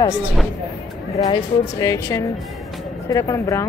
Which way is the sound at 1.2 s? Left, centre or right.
Centre.